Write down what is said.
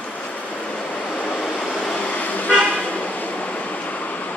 (no speech)